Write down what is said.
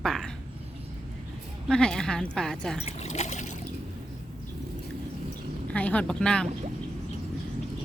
ปลา มาให้อาหารปลาจ้ะ ให้ฮอดบักน้ำ